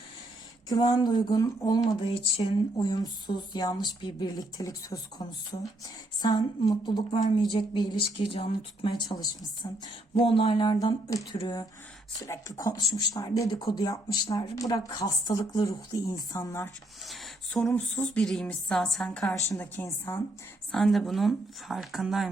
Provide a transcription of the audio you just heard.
Güven duygun olmadığı için uyumsuz, yanlış bir birliktelik söz konusu. Sen mutluluk vermeyecek bir ilişkiyi canlı tutmaya çalışmışsın. Bu olaylardan ötürü sürekli konuşmuşlar, dedikodu yapmışlar. Bırak hastalıklı ruhlu insanlar. Sorumsuz biriymiş zaten karşındaki insan. Sen de bunun farkındaymışsın.